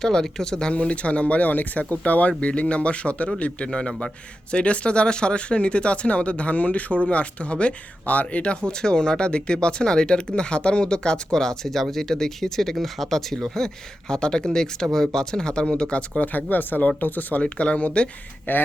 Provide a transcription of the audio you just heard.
আরেকটি হচ্ছে ধানমন্ডি 6 নম্বরে অনেক স্যাকব tower, building number 17, লিফটের 9 নাম্বার। সো এই ড্রেসটা যারা সরাসরি নিতে চাচ্ছেন আমাদের ধানমন্ডি শোরুমে আসতে হবে। আর এটা হচ্ছে ওনাটা দেখতে পাচ্ছেন, আর এটার কিন্তু হাতার মধ্যে কাজ করা আছে, যে আমি যেটা দেখিয়েছি এটা কিন্তু হাতা ছিল, হ্যাঁ, হাতাটা কিন্তু এক্সট্রাভাবে পাচ্ছেন, হাতার মধ্যে কাজ করা থাকবে। আর সালোয়ারটা হচ্ছে সলিড কালার মধ্যে।